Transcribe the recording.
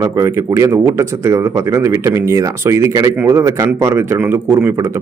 வைக்கக்கூடிய அந்த ஊட்டச்சத்து வந்து பார்த்தீங்கன்னா இந்த விட்டமின் ஏ தான். ஸோ இது கிடைக்கும் போது அந்த கண் பார்வை திறன் வந்து கூர்மைப்படுத்த.